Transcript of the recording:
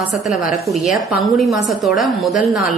மாசத்துல வரக்கூடிய பங்குனி மாசத்தோட முதல் நாள்.